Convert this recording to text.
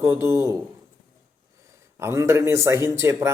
అందరినీ సహించే ప్రేమ.